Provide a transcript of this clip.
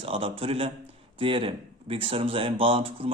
Adaptör ile, diğeri bilgisayarımıza hem bağlantı kurmak.